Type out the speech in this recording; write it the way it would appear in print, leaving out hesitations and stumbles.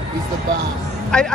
He's the bomb.